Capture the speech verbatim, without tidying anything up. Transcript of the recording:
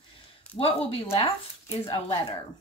What will be left is a letter.